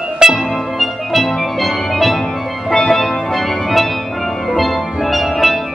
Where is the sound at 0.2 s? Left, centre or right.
Centre.